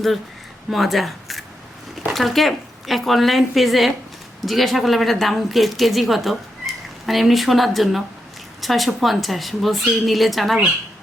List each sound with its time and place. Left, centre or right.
0.7 s a woman's voice: centre